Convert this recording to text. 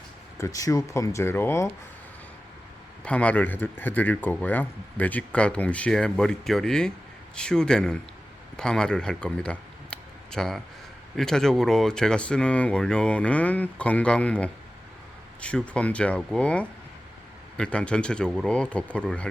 그 치유 펌제로 파마를 해드릴 거고요. 매직과 동시에 머릿결이 치유되는 파마를 할 겁니다. 자, 1차적으로 제가 쓰는 원료는 건강모 치유 펌제하고 일단 전체적으로 도포를 할